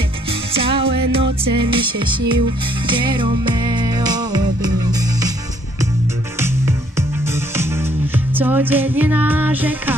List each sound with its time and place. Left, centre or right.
0.3 s music: centre
6.4 s music: centre